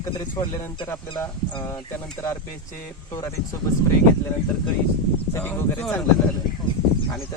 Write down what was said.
एकत्रित सोडल्यानंतर आपल्याला त्यानंतर RPS चे फ्लोरारिच सोबत स्प्रे घेतल्यानंतर कळी सेटिंग वगैरे चांगलं झालं आणि.